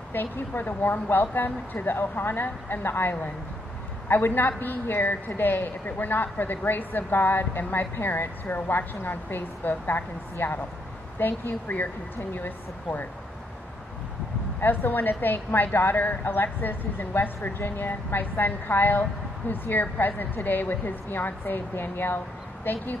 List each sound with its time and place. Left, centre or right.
0.1 s a woman's voice: left
14.6 s a woman's voice: left